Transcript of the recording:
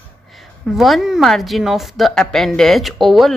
One margin of the appendage